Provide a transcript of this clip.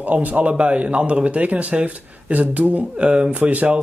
ons allebei een andere betekenis heeft, is het doel voor jezelf.